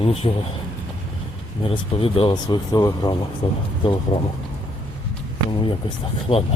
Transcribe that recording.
Нічого не розповідала в своїх телеграмах. Тому якось так. Ладно.